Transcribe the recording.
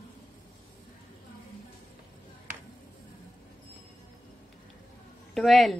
12.